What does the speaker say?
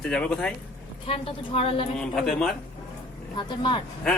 যাবে কোথায়? ফ্যানটা তো ঝরালাম একটু। ভাতের মার। ভাতের মাঠ। হ্যাঁ।